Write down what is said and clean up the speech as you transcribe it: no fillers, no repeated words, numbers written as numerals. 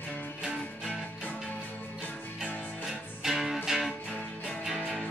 (no speech)